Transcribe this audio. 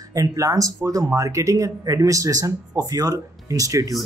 and plans for the marketing and administration of your institute.